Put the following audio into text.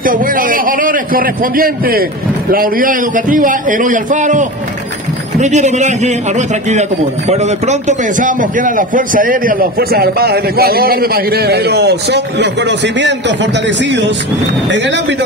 Bueno, los honores correspondientes, la unidad educativa Eloy Alfaro rindiendo homenaje a nuestra querida comuna. Bueno, de pronto pensábamos que era la Fuerza Aérea, las Fuerzas Armadas del Ecuador, pero son los conocimientos fortalecidos en el ámbito.